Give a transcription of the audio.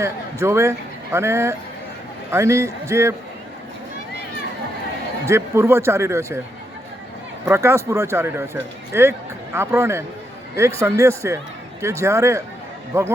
જોવે અને અહીંની જે પૂર્વ ચાલી રહ્યો છે, પ્રકાશ પૂર્વ ચાલી રહ્યો છે, એક આપણને એક સંદેશ છે કે જ્યારે ભગવાન.